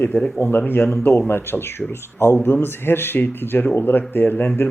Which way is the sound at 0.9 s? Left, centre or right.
Left.